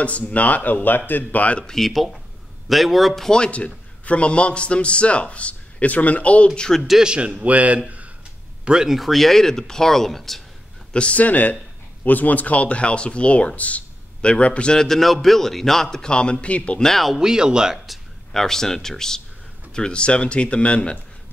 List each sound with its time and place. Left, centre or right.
0.0 s a man's voice: left
1.6 s speech: centre
3.3 s a man's voice: centre
7.0 s a man's voice: centre
8.6 s speech: centre
8.9 s speech: centre
10.9 s a man's voice: left
14.9 s a man's voice: centre; by 16.8 s left
16.8 s speech: centre
17.2 s speech: centre
17.8 s a man's voice: centre; by 21.0 s left